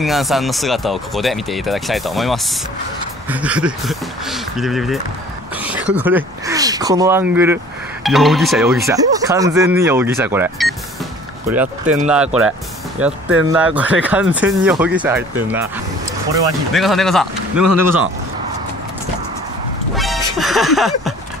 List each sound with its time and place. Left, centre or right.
0.0 s speech: centre
13.0 s speech: centre
17.6 s speech: right
20.0 s music: centre